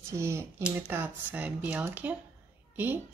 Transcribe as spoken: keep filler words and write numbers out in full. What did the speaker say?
Имитация белки и